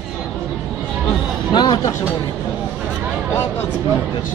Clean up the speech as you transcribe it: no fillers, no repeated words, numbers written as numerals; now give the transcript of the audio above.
מה אתה עכשיו עולה?